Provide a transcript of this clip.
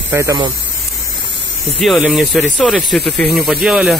Поэтому сделали мне все рессоры, всю эту фигню поделали.